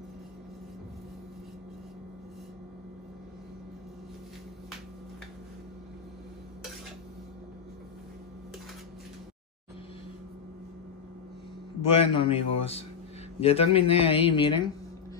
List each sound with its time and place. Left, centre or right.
11.8 s speech: centre